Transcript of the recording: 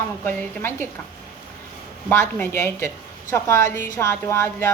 करायचं माहिती आहे का? बातम्या द्यायच्यात. सकाळी 7 वाजल्या.